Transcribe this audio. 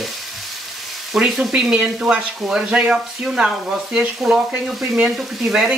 Por isso o pimento às cores é opcional. Vocês coloquem o pimento que tiverem.